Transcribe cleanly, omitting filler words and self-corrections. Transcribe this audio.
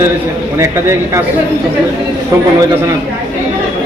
মানে একটা দিয়ে কি কাজ সম্পন্ন হইতেছে না?